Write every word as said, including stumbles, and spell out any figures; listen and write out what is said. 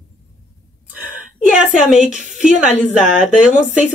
E essa é a make finalizada. Eu não sei se